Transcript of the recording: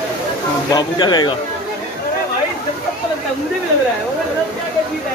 बाबू क्या कहेगा? भाई सबको लगता है, मुझे भी लग रहा है।